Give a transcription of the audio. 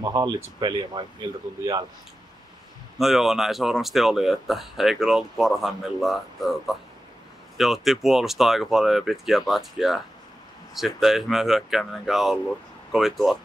Hallitsi peliä vai miltä tuntui jäällä? No joo, näin se varmasti oli, että ei kyllä ollut parhaimmillaan. Että jouduttiin puolustaa aika paljon ja pitkiä pätkiä. Sitten ei se meidän hyökkääminenkään ollut kovin.